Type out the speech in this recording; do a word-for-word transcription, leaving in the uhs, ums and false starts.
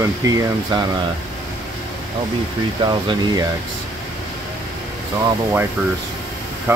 P M's on a L B three thousand E X. So all the wipers.